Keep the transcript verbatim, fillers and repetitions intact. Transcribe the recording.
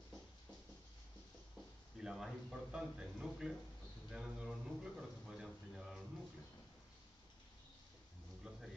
Y la más importante, el núcleo. No estoy señalando los núcleos, pero se podrían señalar los núcleos. El núcleo sería